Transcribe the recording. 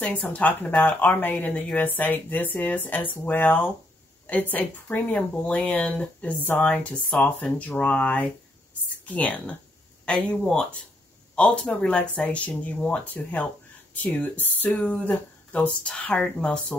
Things I'm talking about are made in the USA. This is as well. It's a premium blend designed to soften dry skin. And you want ultimate relaxation. You want to help to soothe those tired muscles.